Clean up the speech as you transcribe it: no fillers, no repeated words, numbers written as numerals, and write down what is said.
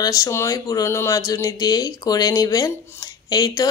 সময় পুরনো মাজনি দিয়েই করে নেবেন। এই তো।